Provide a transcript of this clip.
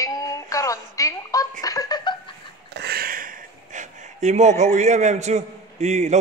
Ka rawn ding awt. I maw ka ui em em chu i lo.